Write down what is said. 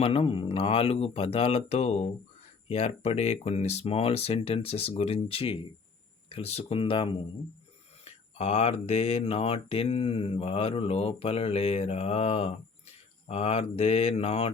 మనం నాలుగు పదాలతో ఏర్పడే కొన్ని స్మాల్ సెంటెన్సెస్ గురించి తెలుసుకుందాము. Are they not in? వారు లోపల లేరా? Are they not?